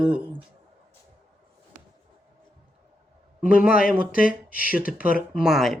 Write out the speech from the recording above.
Ми маємо те, що тепер маємо.